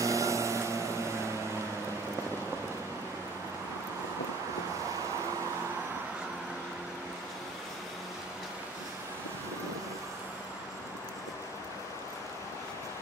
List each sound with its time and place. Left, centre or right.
0.0 s vehicle: right